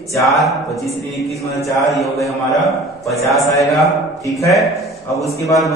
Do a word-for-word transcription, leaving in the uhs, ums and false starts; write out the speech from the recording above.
चार, पच्चीस तीन इक्कीस माइनस चार, ये हो गया हमारा पचास आएगा, ठीक है। अब उसके बाद।